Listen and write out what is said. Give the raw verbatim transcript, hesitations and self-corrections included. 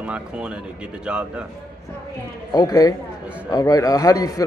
My corner to get the job done. Okay. All right. Uh, how do you feel?